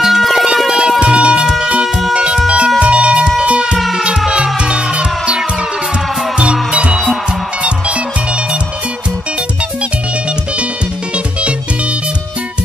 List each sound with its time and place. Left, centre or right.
0.0 s music: centre
0.7 s music: centre